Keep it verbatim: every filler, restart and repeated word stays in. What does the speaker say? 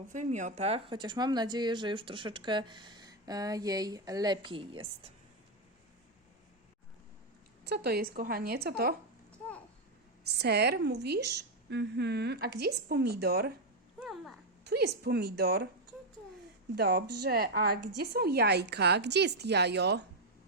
Wymiotach, chociaż mam nadzieję, że już troszeczkę e, jej lepiej jest. Co to jest, kochanie? Co to? Ser, mówisz? Mhm. A gdzie jest pomidor? Nie ma. Tu jest pomidor. Dobrze, a gdzie są jajka? Gdzie jest jajo?